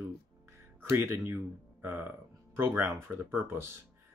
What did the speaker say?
To create a new program for the purpose.